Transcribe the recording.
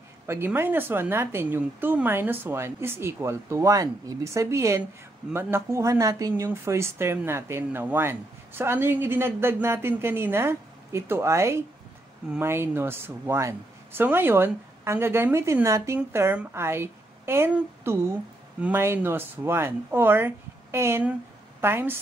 Pag i-minus 1 natin, yung 2 minus 1 is equal to 1. Ibig sabihin, nakuha natin yung first term natin na 1. So, ano yung idinagdag natin kanina? Ito ay minus 1. So, ngayon, ang gagamitin nating term ay n2 minus 1 or n times